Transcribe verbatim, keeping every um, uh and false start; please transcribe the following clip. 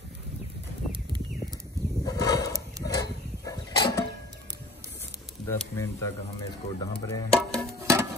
दस मिनट तक हम इसको ढांप रहे हैं।